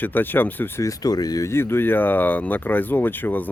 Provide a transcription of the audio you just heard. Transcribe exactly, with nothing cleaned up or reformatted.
Читачам цю всю історію. Їду я на край Золочева.